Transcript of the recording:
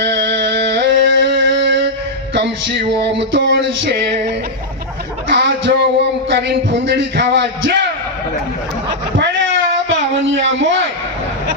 કમસી ઓમ તોડશે. આ જો ઓમ કરીને ફૂંદડી ખાવા જા પડ્યા બાવનિયા મોય.